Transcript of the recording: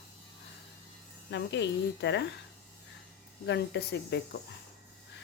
ನಮಗೆ ಈ ಥರ ಗಂಟು ಸಿಗಬೇಕು.